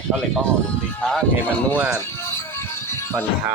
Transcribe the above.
ก็เลยก็หอมสิคะไงมานวด ผ่อนคล